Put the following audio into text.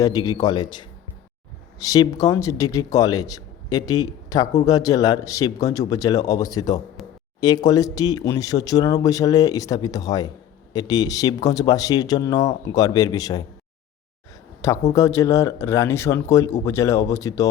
Degree college. Shibganj degree college এটি ঠাকুরগাঁও জেলার শিবগঞ্জ উপজেলায় অবস্থিত। এই কলেজটি 1994 সালে স্থাপিত হয়। এটি শিবগঞ্জবাসীর জন্য গর্বের বিষয়। ঠাকুরগাঁও জেলার রানীশংকৈল উপজেলায় অবস্থিত।